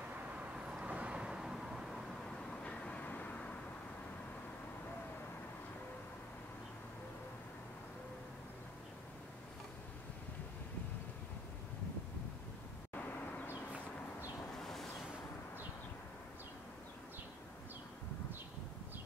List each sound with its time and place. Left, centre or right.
0.4 s vehicle: centre
2.3 s vehicle: centre
14.6 s a sound: centre